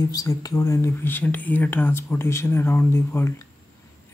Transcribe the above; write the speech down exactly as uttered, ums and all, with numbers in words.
Safe, secure and efficient air transportation around the world.